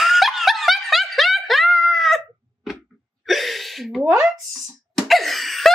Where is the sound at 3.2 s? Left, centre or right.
Centre.